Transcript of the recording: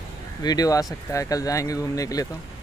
Video आ सकता है, कल जाएंगे घूमने के लिए तो।